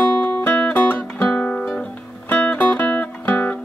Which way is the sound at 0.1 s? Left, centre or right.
Centre.